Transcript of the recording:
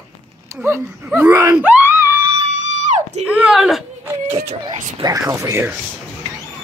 Run! Run! Get your ass back over here.